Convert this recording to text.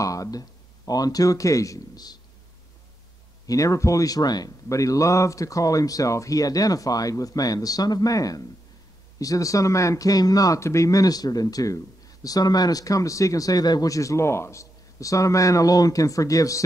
On two occasions. He never pulled his rank, but he loved to call himself, he identified with man, the Son of Man. He said, the Son of Man came not to be ministered unto. The Son of Man has come to seek and save that which is lost. The Son of Man alone can forgive sin.